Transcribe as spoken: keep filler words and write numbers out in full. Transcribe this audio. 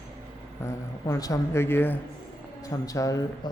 어, 오늘 참 여기에 참 잘.